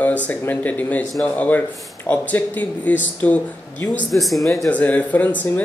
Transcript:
Segmented image. Now our objective is to use this image as a reference image.